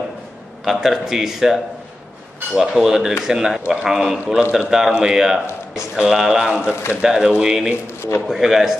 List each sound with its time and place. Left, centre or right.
0.7 s speech: centre
2.7 s speech: centre
6.7 s speech: left
7.0 s speech: centre
7.8 s speech: left
8.3 s speech: centre